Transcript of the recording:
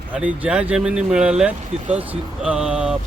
आणि ज्या जमिनी मिळाल्या तिथं.